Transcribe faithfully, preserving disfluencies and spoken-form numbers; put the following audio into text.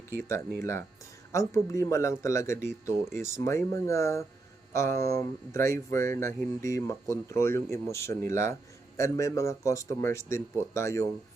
Kita nila. Ang problema lang talaga dito is may mga um, driver na hindi makontrol yung emosyon nila and may mga customers din po tayong.